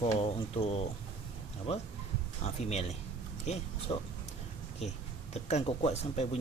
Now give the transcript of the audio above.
Untuk apa? Female ni. Okey, masuk. Okey, tekan kuat-kuat sampai bunyi.